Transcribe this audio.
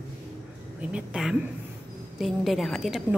Với mét 8. Đây là họa tiết đắp nổi.